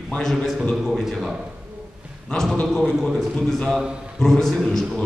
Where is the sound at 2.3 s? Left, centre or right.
Centre.